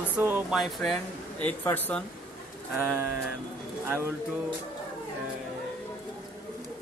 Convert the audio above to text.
Also my friend 8 person. I will to.